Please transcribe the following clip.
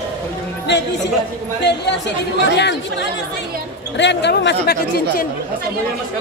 Mediasi di Rian, Rian, kamu masih pakai cincin?